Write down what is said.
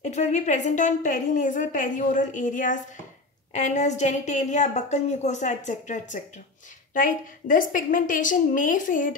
It will be present on perinasal, perioral areas, anus, genitalia, buccal mucosa, etc., etc. Right? This pigmentation may fade